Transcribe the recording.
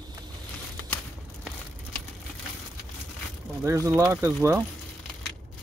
Well, there's a lock as well.